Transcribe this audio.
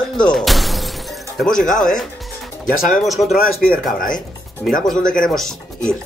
Hemos llegado, ¿eh? Ya sabemos controlar a Spider Cabra, ¿eh? Miramos dónde queremos ir.